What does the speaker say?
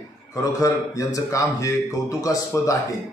खरोखर यांचं काम हे कौतुकास्पद आहे.